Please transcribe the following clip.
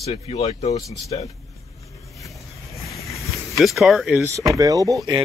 If you like those instead. This car is available in